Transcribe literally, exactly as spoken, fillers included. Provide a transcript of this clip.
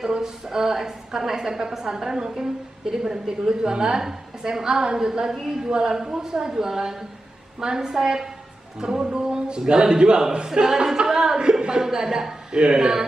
Terus eh, S- karena S M P pesantren mungkin jadi berhenti dulu jualan. Hmm. S M A lanjut lagi jualan pulsa, jualan manset, kerudung, segala dijual. Segala dijual di Palu Gada. Iya, iya. Nah,